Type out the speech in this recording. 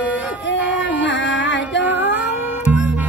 เองหาจอง